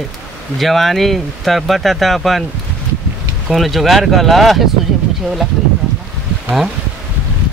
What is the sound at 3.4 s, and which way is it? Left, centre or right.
Speech, centre.